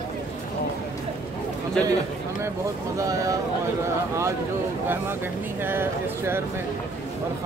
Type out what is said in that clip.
चलिए, हमें बहुत मज़ा आया और आज जो गहमा गहमी है इस शहर में और।